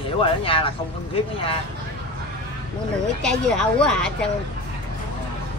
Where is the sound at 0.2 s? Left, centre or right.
Centre.